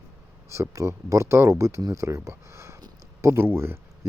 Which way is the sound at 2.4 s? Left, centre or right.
Right.